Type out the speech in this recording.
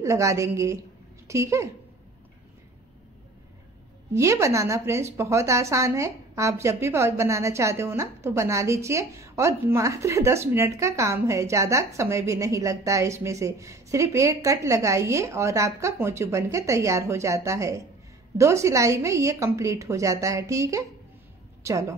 लगा देंगे, ठीक है। ये बनाना फ्रेंड्स बहुत आसान है, आप जब भी बनाना चाहते हो ना तो बना लीजिए और मात्र 10 मिनट का काम है, ज़्यादा समय भी नहीं लगता है इसमें से। सिर्फ एक कट लगाइए और आपका पोंचू बनके तैयार हो जाता है। 2 सिलाई में ये कंप्लीट हो जाता है, ठीक है। चलो।